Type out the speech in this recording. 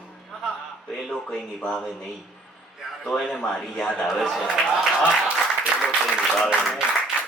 પેલો કઈ નિભાવે નહીં તો એને મારી યાદ આવે છે. પેલો કઈ નિભાવે નહીં.